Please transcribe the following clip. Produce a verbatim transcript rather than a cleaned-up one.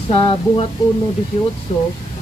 Sa Buhat uno eighteen.